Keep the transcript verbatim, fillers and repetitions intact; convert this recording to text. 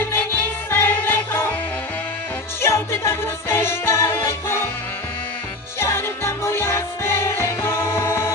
Мені смереко, що ти так ростеш далеко, чарівна моя смереко.